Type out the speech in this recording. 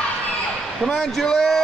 Come on, Julie!